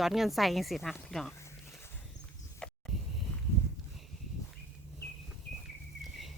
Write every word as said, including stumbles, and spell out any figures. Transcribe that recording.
อดเงินใส่จังซี่นะพี่น้อง